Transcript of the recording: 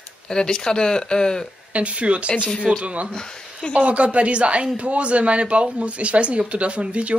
Da hat er dich gerade entführt zum Foto machen. Oh Gott, bei dieser einen Pose, meine Bauchmuskeln. Ich weiß nicht, ob du davon ein Video